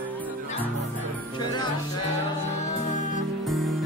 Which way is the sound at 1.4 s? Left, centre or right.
Centre.